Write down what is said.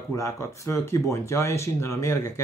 Molekulákat kibontja, és innen a mérgeket.